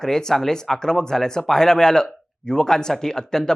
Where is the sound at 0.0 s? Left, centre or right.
Centre.